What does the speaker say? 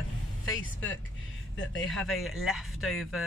Facebook that they have a leftover